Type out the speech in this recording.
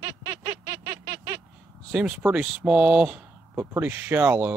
Seems pretty small, but pretty shallow.